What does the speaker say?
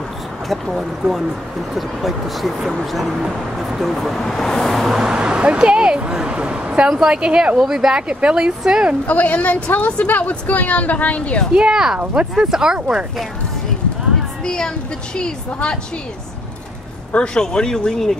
Kept on going into the plate to see if there was any left over. Okay. Sounds like a hit. We'll be back at Billy's soon. Oh wait, and then tell us about what's going on behind you. Yeah, what's this artwork? It's the cheese, the hot cheese. Herschel, what are you leaning